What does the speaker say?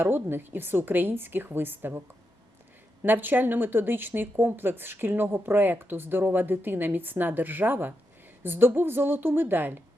Міжнародних і всеукраїнських виставок. Навчально-методичний комплекс шкільного проекту «Здорова дитина. Міцна держава» здобув золоту медаль.